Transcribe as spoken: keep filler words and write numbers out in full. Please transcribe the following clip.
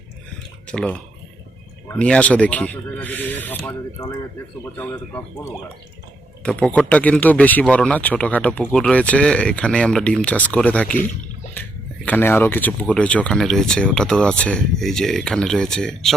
চলো নিয়ে আসো দেখি। তো পুকুরটা কিন্তু বেশি বড় না, ছোটোখাটো পুকুর রয়েছে। এখানে আমরা ডিম চাষ করে থাকি। এখানে আরও কিছু পুকুর রয়েছে, ওখানে রয়েছে, ওটাতেও আছে, এই যে এখানে রয়েছে সব।